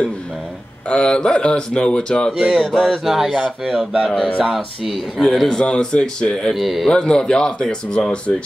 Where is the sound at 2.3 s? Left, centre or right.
Centre.